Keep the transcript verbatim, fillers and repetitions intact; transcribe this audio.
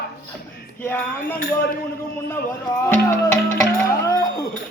என் அண்ணன் கோடி உனக்கு முன்ன வரும்.